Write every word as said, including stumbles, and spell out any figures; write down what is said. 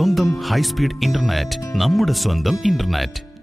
സ്വന്തം high speed internet, നമ്മുടെ സ്വന്തം ഇന്റർനെറ്റ്.